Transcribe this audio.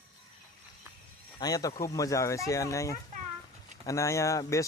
અહીંયા તો ખૂબ મજા આવે છે અને અહીંયા.